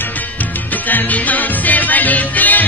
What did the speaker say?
Tu camino se va a limpiar.